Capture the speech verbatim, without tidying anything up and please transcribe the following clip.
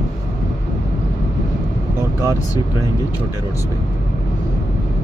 और car slip रहेंगे छोटे रोड्स पे।